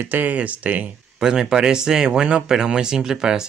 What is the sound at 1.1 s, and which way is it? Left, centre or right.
Speech, centre.